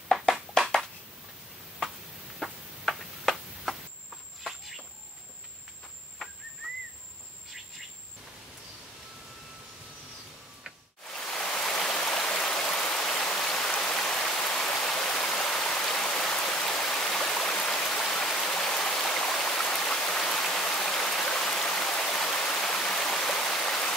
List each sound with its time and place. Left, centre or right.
0.1 s a sound: centre
2.4 s tick-tock: centre
4.4 s a sound: centre
11.1 s stream: centre
13.1 s rain: left
13.5 s stream: centre